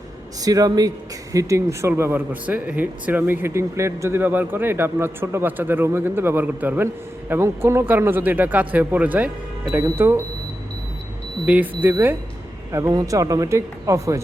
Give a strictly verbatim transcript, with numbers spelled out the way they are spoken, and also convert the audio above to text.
Ceramic heating শোল ব্যবহার করছে। Ceramic heating plate যদি ব্যবহার করে, এটা আপনার ছোট বাচ্চাদের রুমে কিন্তু ব্যবহার করতে পারবেন। এবং কোনো কারণে যদি এটা কাত হয়ে পড়ে যায়, এটা কিন্তু বিফ দিবে এবং হচ্ছে অটোমেটিক অফ হয়ে যাবে।